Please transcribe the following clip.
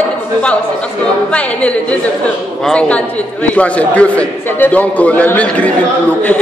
De mon papa aussi, parce que mon papa est né le 2 octobre 58. Oui. Pour toi, c'est deux fêtes. Donc, les 1000 grivines pour le couple.